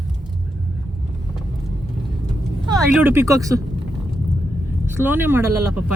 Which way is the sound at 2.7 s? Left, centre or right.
Centre.